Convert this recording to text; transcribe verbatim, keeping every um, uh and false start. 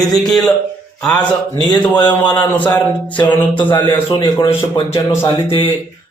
हे देखील आज नियत वयोमानानुसार सेवानिवृत्त झाले असून एकोणीसशे पंच्याण्णव साली ते.